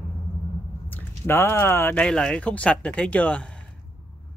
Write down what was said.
Đó, đây là cái khúc sạch này, thấy chưa?